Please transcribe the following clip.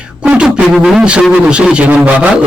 굴뚝 배구군인 설계도서에 정한 바가.